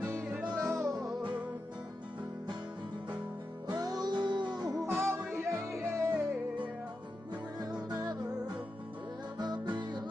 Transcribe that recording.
Alone. Oh, Oh yeah. We will never, ever be.